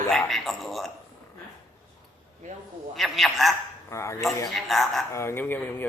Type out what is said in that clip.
ไม่มีตำรวจ ไม่ต้องกลัว เงียบๆนะ เงียบ ต้องฉีดน้ำนะ เออเงียบเงียบเงียบเงียบ。